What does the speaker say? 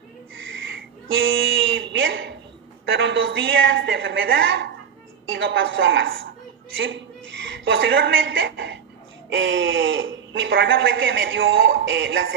Y bien, fueron 2 días de enfermedad y no pasó a más, ¿sí? Posteriormente, mi problema fue que me dio la